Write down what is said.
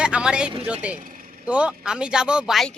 আমার এই ভিডিওতে। তো আমি যাব বাইক।